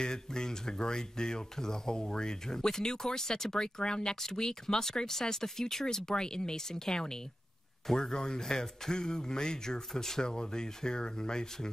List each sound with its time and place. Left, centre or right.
0.0 s speech: left